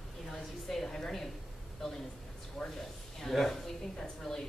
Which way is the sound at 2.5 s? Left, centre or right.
Centre.